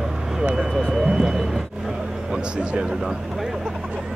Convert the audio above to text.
Once these guys are done.